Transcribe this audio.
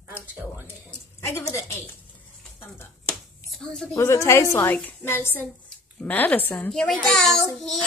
I would go 1 to 10. I give it an 8. Thumbs up. What does it taste like? Medicine. Medicine? Here we go.